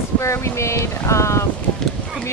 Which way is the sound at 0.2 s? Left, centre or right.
Left.